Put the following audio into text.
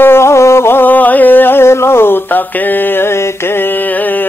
lo take ke.